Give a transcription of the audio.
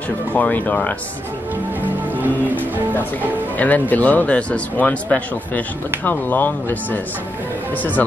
Of Corydoras. And then below there's this one special fish. Look how long this is. This is a